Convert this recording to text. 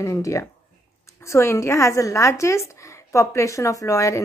In India. So India has the largest population of lawyer.